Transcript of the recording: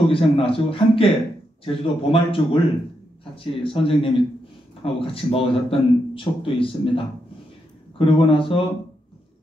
추억이 생각나시고 함께 제주도 보말죽을 같이 선생님하고 같이 먹었던 추억도 있습니다. 그러고 나서.